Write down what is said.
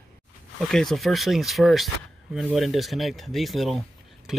Okay, so first things first, we're gonna go ahead and disconnect these little clips.